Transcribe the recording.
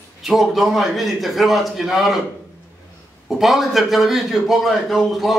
Svog doma i vidite hrvatski narod. Upalite televiziju i pogledajte ovu slavu.